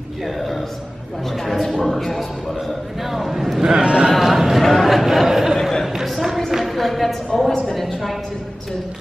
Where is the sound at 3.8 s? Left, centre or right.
Right.